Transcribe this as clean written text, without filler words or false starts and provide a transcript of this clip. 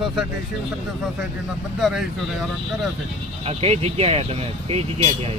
Society, Shivshakti સોસાયટીના બધા રહીશોને હેરાન કરે છે. આ કઈ જગ્યાએ, તમે કઈ જગ્યાએથી આવ્યા?